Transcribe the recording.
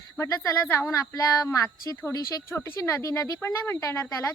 म्हटलं चला जाऊन आपल्या मागची थोडीशी एक छोटीशी नदी, नदी पण नाही म्हणता येणार त्याला.